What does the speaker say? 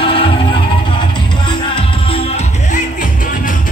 (no speech)